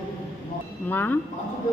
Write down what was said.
মা।